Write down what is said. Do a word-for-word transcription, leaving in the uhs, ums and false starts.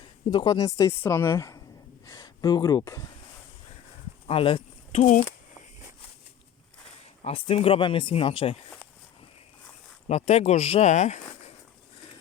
I dokładnie z tej strony był grób. Ale tu, a z tym grobem jest inaczej. Dlatego, że